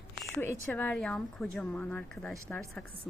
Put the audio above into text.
Şu echeveryam kocaman arkadaşlar. Saksısını